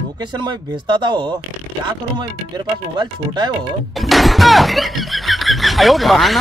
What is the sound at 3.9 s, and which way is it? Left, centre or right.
Speech, centre.